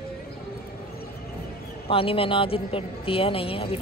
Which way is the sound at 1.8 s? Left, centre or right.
Centre.